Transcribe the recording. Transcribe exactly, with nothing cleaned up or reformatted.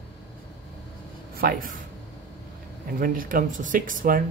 five. And when it comes to six, one,